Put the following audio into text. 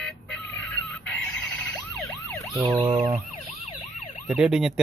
Tuh. Jadi udah nyetir.